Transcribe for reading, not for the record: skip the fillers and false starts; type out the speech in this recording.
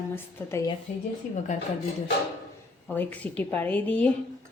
મસ્ત તૈયાર થઈ જશે. વઘાર કરી દીધો છે. હવે એક સીટી પાડી દઈએ.